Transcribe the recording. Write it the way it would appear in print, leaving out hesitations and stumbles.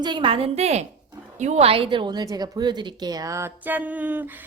굉장히 많은데 이 아이들 오늘 제가 보여드릴게요. 짠!